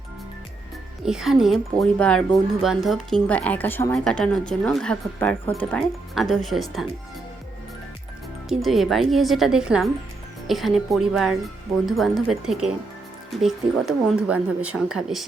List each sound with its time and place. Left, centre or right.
1.0 s speech: centre
8.4 s speech: centre